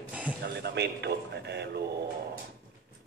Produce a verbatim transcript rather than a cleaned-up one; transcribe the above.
In allenamento eh, lo,